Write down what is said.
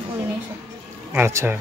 করি নাই সব। আচ্ছা।